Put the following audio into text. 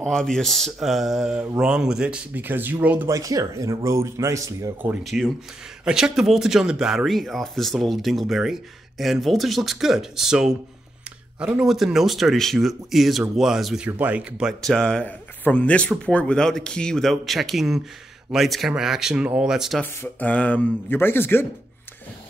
Obvious wrong with it because you rode the bike here and it rode nicely according to you. I checked the voltage on the battery off this little dingleberry and voltage looks good. So I don't know what the no start issue is or was with your bike, but from this report, without the key, without checking lights, camera, action, all that stuff, your bike is good.